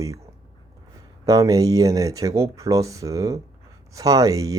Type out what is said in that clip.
그 다음에 an의 제곱 플러스 4an.